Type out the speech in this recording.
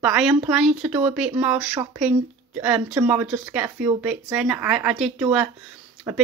But I am planning to do a bit more shopping tomorrow just to get a few bits in. I did do a